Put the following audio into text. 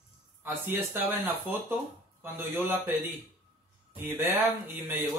Así estaba en la foto cuando yo la pedí. Y vean, y me llegó.